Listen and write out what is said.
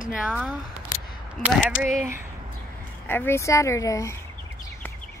Now, but every Saturday.